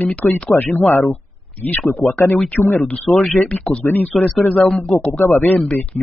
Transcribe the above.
N'imitwe yitwaje intwaro. Yishwe ku wa kane w'icyumweru dusoje, bikozwe n'insoresore z'abo mu bwoko bw'Ababembe.